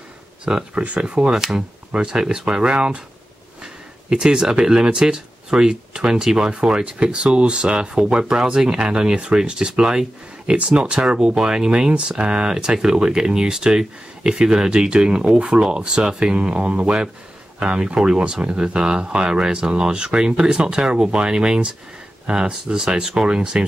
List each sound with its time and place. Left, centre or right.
0.5 s speech: right
1.9 s speech: right
2.1 s speech: centre